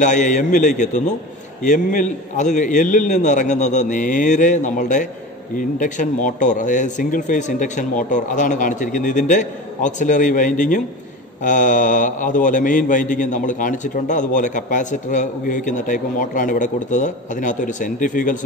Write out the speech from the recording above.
എമ്മിലേക്ക് എത്തുന്നു. എമ്മിൽ അത് എല്ലിൽ നിന്ന് ഇറങ്ങുന്നത് നേരെ നമ്മളുടെ ഇൻഡക്ഷൻ മോട്ടോർ, അതായത് single phase induction motor, അതാണ് കാണിച്ചിരിക്കുന്നത്. ഇതിന്റെ ഓക്സിലറി വൈൻഡിങ്ങും അതുപോലെ മെയിൻ വൈൻഡിങ്ങും നമ്മൾ കാണിച്ചിട്ടുണ്ട്. അതുപോലെ കപ്പാസിറ്റർ ഉപയോഗിക്കുന്ന ടൈപ്പ് മോട്ടറാണ് ഇവിടെ കൊടുത്തത്. അതിനകത്തൊരു സെൻട്രിഫ്യൂഗൽ.